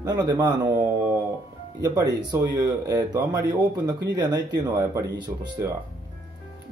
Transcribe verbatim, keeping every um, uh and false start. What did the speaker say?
なので、まああのやっぱりそういう、えー、とあんまりオープンな国ではないっていうのは、やっぱり印象としては。